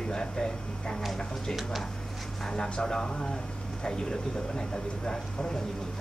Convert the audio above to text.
GFP càng ngày càng phát triển và làm sao đó thầy giữ được cái lửa này, tại vì thực ra có rất là nhiều người.